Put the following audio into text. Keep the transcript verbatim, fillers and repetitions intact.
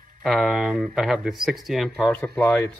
Um, I have this sixty amp power supply. It's